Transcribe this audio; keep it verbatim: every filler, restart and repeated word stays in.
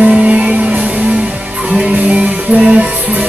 Queen.